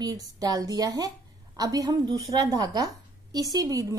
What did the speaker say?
Beads डाल दिया है। अभी हम दूसरा धागा इसी बीड में।